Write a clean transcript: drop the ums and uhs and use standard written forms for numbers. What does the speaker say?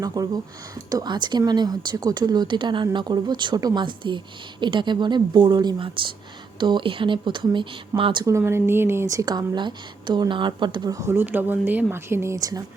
করব। তো আজকে মানে হচ্ছে কচুর লতিটা রান্না করব ছোটো মাছ দিয়ে, এটাকে বলে বোরলি মাছ। তো এখানে প্রথমে মাছগুলো মানে নিয়ে নিয়েছি গামলায়। তো নেওয়ার পর তারপর হলুদ লবণ দিয়ে মাখিয়ে নিয়েছিলাম।